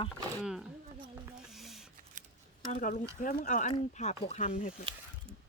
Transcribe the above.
นอนกับลุง แล้วมึงเอาอันผ้าปกหำให้